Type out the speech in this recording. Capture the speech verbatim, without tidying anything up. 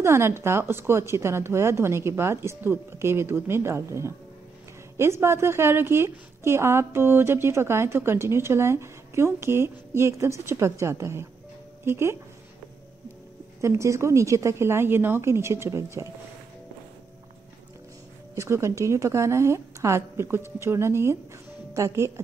दाना था उसको अच्छी तरह धोया। धोने के बाद इस दूध पके हुए दूध में डाल रहे हैं। इस बात का ख्याल रखिए कि आप जब ये पकाएं तो कंटिन्यू चलाएं, क्योंकि ये एकदम से चिपक जाता है। ठीक है, चमचे को नीचे तक हिलाएं, ये ना हो कि नीचे चिपक जाए। इसको कंटिन्यू पकाना है, हाथ बिल्कुल छोड़ना नहीं है ताकि।